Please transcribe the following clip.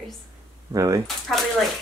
Really? Probably like